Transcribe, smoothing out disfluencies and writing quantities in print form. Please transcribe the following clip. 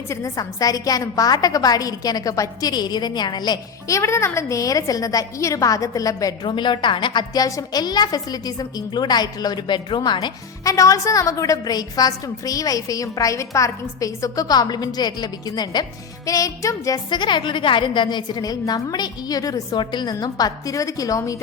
ഇരുന്ന് സംസാരിക്കാനും പാട്ടൊക്കെ പാടിയിരിക്കാനൊക്കെ പറ്റിയൊരു ഏരിയ തന്നെയാണല്ലേ. ഇവിടുന്ന് നമ്മൾ നേരെ ചെല്ലുന്നത് ഈ ഒരു ഭാഗത്തുള്ള ബെഡ്റൂമിലോട്ടാണ്. അത്യാവശ്യം എല്ലാ ഫെസിലിറ്റീസും ഇൻക്ലൂഡ് ആയിട്ടുള്ള ഒരു ബെഡ്റൂമാണ്. ആൻഡ് ഓൾസോ നമുക്കിവിടെ ബ്രേക്ക്ഫാസ്റ്റും ഫ്രീ വൈഫൈയും പ്രൈവറ്റ് പാർക്കിംഗ് സ്പേസും ഒക്കെ കോംപ്ലിമെന്ററി ആയിട്ട് ലഭിക്കുന്നുണ്ട്. പിന്നെ ഏറ്റവും രസകരമായിട്ടുള്ളൊരു കാര്യം എന്താണെന്ന് വെച്ചിട്ടുണ്ടെങ്കിൽ നമ്മുടെ ഈ ഒരു റിസോർട്ടിൽ നിന്നും 10-20 കിലോമീറ്റർ.